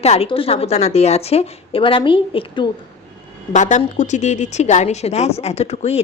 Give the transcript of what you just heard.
আরেকটু সাবুদানা দেওয়া আছে। এবার আমি একটু বাদাম কুচি দিয়ে দিচ্ছি গার্নিশের। ব্যাস, এতটুকুই।